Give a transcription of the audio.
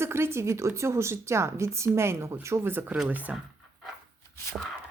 Закриті від оцього життя, від сімейного. Чого ви закрилися?